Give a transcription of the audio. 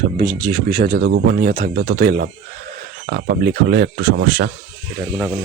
সব বিষয় যত গোপনীয় থাকবে ততই লাভ। পাবলিক হলে একটু সমস্যা, এটার গুণাগুণ।